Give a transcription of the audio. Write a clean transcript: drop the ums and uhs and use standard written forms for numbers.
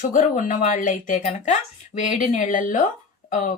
sugar ఉన్న వాళ్ళైతే కనుక వేడి నీళ్ళల్లో